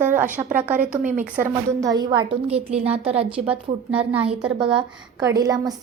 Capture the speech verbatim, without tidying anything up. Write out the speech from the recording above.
तर अशा प्रकारे तुम्ही मिक्सरमधून दही वाटून घेतली ना तर अजिबात फुटणार नाही. तर बघा, कढीला मस्त.